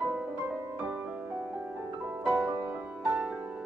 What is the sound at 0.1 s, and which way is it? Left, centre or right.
Music, right.